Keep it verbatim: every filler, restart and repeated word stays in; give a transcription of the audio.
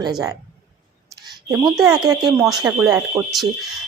যায়। এর মধ্যে একে একে মশলাগুলো অ্যাড করছি।